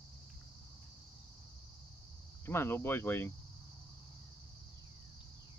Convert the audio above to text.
Come on, little boy's waiting.